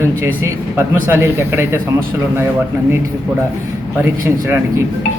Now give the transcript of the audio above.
చేసి పద్మశాలీలకు ఎక్కడైతే సమస్యలు ఉన్నాయో వాటిని అన్నింటినీ కూడా పరీక్షించడానికి.